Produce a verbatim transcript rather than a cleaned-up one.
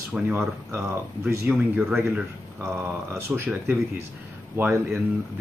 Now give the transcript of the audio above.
When you are uh, resuming your regular uh, social activities while in.